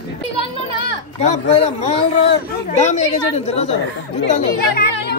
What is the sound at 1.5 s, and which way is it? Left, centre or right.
Speech, centre.